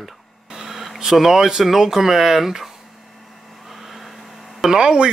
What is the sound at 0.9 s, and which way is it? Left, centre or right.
Speech, centre.